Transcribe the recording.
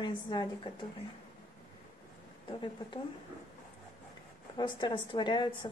Сзади, которые потом просто растворяются.